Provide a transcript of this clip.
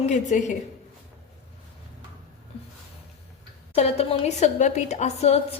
घ्यायचे हे. चला तर मग मी सगळं पीठ असंच.